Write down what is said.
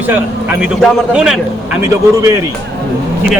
আমি তো শুনেন, আমি তো গরু বেরি। কিনা।